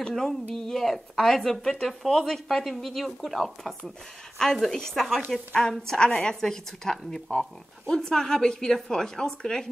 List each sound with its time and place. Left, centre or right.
0.0 s a woman's voice: centre